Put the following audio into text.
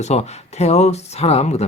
그래서 tell 사람, 그다음.